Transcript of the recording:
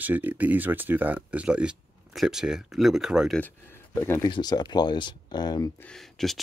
So the easy way to do that is like these clips here, a little bit corroded, but again, a decent set of pliers, just